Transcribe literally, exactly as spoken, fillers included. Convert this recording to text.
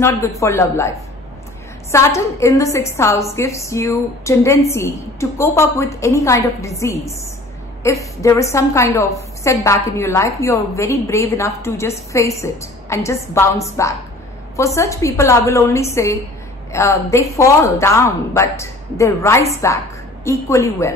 Not good for love life. Saturn in the sixth house gives you tendency to cope up with any kind of disease. If there is some kind of setback in your life, you're very brave enough to just face it and just bounce back. For such people, I will only say uh, they fall down, but they rise back equally well.